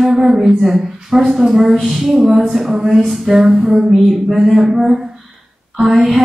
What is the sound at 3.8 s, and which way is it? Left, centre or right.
Speech, centre.